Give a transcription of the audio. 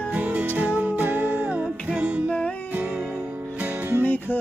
เธอมากแค่ไหน ไม่เค